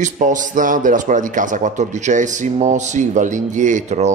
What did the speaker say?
Risposta della squadra di casa, 14esimo, Silva all'indietro.